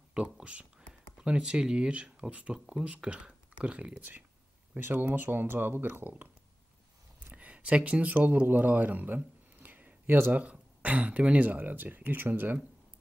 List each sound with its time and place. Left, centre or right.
0.1 s speech: right
4.7 s speech: right
7.3 s speech: right
10.3 s speech: right